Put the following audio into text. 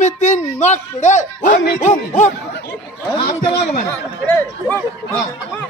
तीन माकडे. आमच्या माग म्हणा. हा.